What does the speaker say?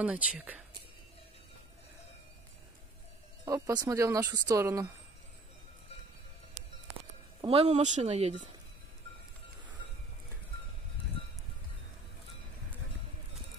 Оп, посмотрел в нашу сторону. По-моему, машина едет.